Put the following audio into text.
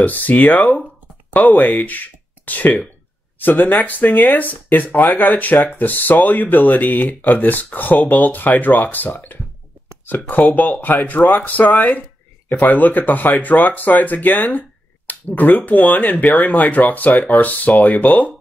So CoOH2. So the next thing is I got to check the solubility of this cobalt hydroxide. So cobalt hydroxide, if I look at the hydroxides again, group 1 and barium hydroxide are soluble.